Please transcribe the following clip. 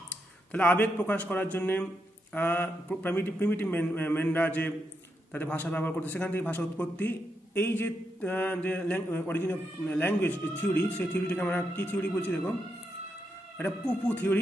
তাহলে আবেগ প্রকাশ করার জন্যে প্রিমিটিভ মেনরা যে তাদের ভাষা ব্যবহার করতো, সেখান থেকে ভাষা উৎপত্তি। এই যে origin of language theory, সেই থিওরিটাকে আমরা কী থিওরি বলছি দেখো, এটা পুপু থিওরি।